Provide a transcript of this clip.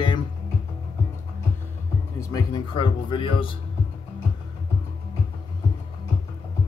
Game. He's making incredible videos.